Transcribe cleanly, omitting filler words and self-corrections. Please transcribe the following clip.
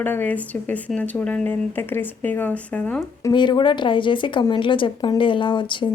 కూడా వేసి చూపిస్తున్నా చూడండి ఎంత క్రిస్పీగా వస్తుందో. మీరు కూడా ట్రై చేసి కమెంట్లో చెప్పండి ఎలా వచ్చింది.